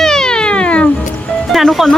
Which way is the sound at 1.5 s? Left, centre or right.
Centre.